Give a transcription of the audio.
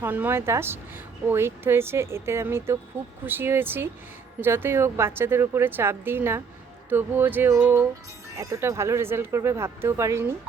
সন্ময় দাস, ও 8th হয়েছে, এতে আমি তো খুব খুশি হয়েছি। যতই হোক বাচ্চাদের উপরে চাপ দিই না, তবুও যে ও এতটা ভালো রেজাল্ট করবে ভাবতেও পারিনি।